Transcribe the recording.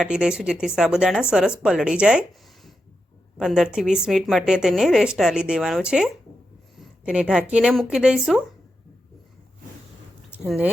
વાટી દઈશું, જેથી સાબુદાણા સરસ પલળી જાય. 15થી 20 મિનિટ માટે તેને રેસ્ટ આલી દેવાનો છે. તેને ઢાંકીને મૂકી દઈશું અને